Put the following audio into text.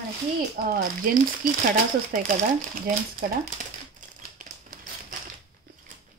మనకి జెంట్స్కి కడాస్ వస్తాయి కదా, జెంట్స్ కడా.